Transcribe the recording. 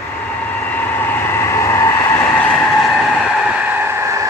(no speech)